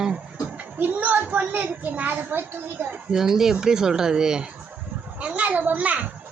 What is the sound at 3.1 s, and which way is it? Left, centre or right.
Speech, centre.